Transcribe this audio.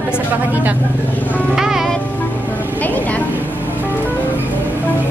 Basta pa ako dito. At, ayun na.